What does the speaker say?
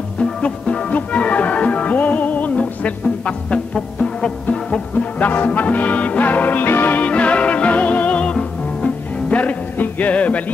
Duft, Duft, wo nur selten Bastard, Puff, Puff, Puff, das macht die Berliner Luft. Der richtige Berliner.